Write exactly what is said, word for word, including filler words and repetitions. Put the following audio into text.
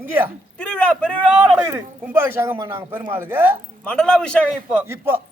இங்கேயா? திருவிழா பெருவிழா நடக்குது. கும்பாபிஷேகம் பண்ணாங்க பெருமாளுக்கு. மண்டலாபிஷேகம் இப்போ. இப்போ.